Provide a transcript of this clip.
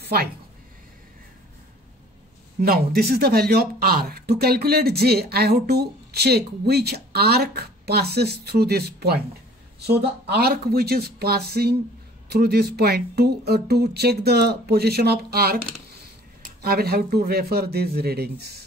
5. Now this is the value of R. To calculate J, I have to check which arc passes through this point. So the arc which is passing through this point, to check the position of arc, I will have to refer these readings.